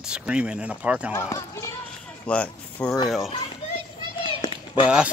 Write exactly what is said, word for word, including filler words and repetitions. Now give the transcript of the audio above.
Screaming in a parking lot. Like, for real. But I